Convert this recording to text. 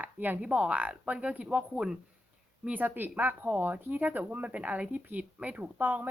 อย่างที่บอกอ่ะเปิ้ลก็คิดว่าคุณ มีสติมากพอที่ถ้าเกิดว่ามันเป็นอะไรที่ผิดไม่ถูกต้องไม่